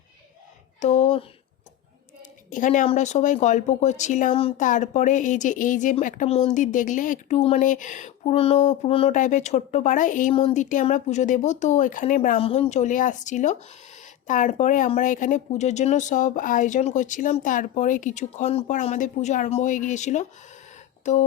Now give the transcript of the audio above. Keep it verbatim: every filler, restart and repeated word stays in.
তো এখানে আমরা সবাই গল্প করছিলাম। তারপরে এই যে এই যে একটা মন্দির দেখলে, একটু মানে পুরনো পুরনো টাইপের ছোট্ট পাড়া, এই মন্দিরটি আমরা পুজো দেবো। তো এখানে ব্রাহ্মণ চলে আসছিল। তারপরে আমরা এখানে পুজোর জন্য সব আয়োজন করছিলাম। তারপরে কিছুক্ষণ পর আমাদের পুজো আরম্ভ হয়ে গিয়েছিলো। তো।